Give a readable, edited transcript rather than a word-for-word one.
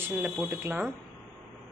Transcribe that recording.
மிஷினில் போட்டுக்கலாம்.